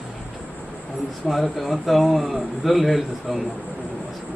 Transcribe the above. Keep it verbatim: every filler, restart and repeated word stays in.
ಒಂದು ಸ್ಮಾರಕ ಮತ್ತು ಅವ ಇದರಲ್ಲಿ ಹೇಳಿದ ಸರ್, ಅವನು.